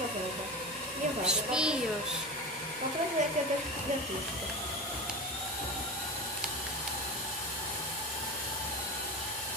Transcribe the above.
Nieważne. Śpi już. Poproszę jakiegoś kwiatuszka.